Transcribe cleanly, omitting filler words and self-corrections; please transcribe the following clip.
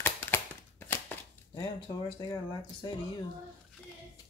Damn, Taurus, they got a lot to say to you.